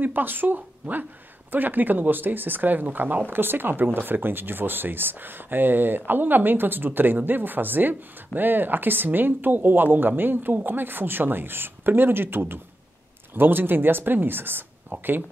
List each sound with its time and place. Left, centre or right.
0.0 s a woman's voice: right